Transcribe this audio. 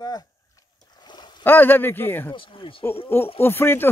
Olha, Zé Biquinho. O frito.